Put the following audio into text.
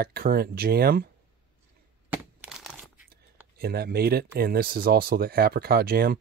Currant jam. And that made it. And this is also the apricot jam.